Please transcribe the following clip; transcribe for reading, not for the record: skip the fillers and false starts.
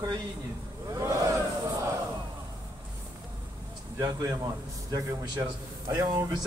Україні! Дякуємо, дякуємо ще раз. А я вам обіцяю.